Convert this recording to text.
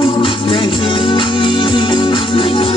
नहीं।